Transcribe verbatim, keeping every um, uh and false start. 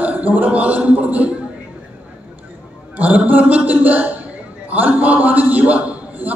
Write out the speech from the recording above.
ഗൗഡപാദനും പറഞ്ഞ് പരബ്രഹ്മത്തിന്റെ ആത്മാവാണ് ജീവ.